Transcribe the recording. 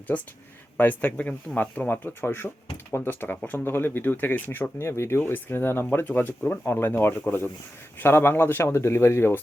Just price থাকবে কিন্তু মাত্র মাত্র 650 টাকা। পছন্দ হলে ভিডিও থেকে স্ক্রিনশট নিয়ে ভিডিও স্ক্রিনে দেওয়া নাম্বারে যোগাযোগ করবেন অনলাইনে অর্ডার করার জন্য। সারা বাংলাদেশে আমাদের ডেলিভারির ব্যবস্থা।